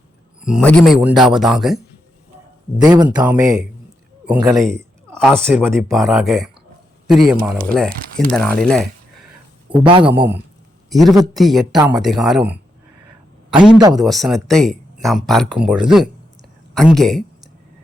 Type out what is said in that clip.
மகிமை உண்டாவதாக. தேவன் தாமே உங்களை ஆசீர்வதிப்பாராக. பிரியமானவர்களே, இந்த நாளில் உபாகமம் 28ஆம் அதிகாரம் 5வது வசனத்தை நாம் பார்க்கும் பொழுது அங்கே